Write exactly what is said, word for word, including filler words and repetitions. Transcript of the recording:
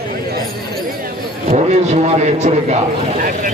Police వారి హెచ్చరిక.